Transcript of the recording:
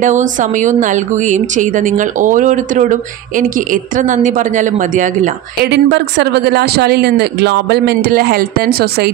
ഇടവും സമയവും നൽകുകയും ചെയ്ത നിങ്ങൾ ഓരോരുത്തരോടും എനിക്ക് എത്ര നന്ദി പറഞ്ഞാലും മതിയാകില്ല. എഡിൻബർഗ് സർവകലാശാലയിൽ നിന്ന് global mental health and